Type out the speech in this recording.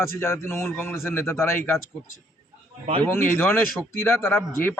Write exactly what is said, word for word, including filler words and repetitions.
আছে যারা তৃণমূল কংগ্রেসের নেতা, তারা এই কাজ করছে এবং এই ধরনের শক্তিরা তারা যে।